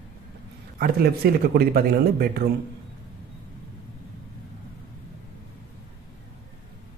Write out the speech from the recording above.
அடுத்து லெஃப்ட் சைடில் இருக்கக்கூடியது பார்த்தீங்கன்னா வந்து பெட்ரூம்.